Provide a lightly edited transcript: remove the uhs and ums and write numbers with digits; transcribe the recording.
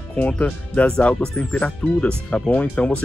Conta das altas temperaturas, tá bom? Então você